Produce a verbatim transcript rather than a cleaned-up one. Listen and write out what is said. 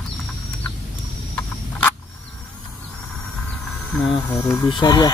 Nah, baru bisa dia.